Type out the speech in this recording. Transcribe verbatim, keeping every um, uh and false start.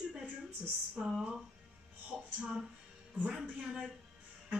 Two bedrooms, a spa, hot tub, grand piano.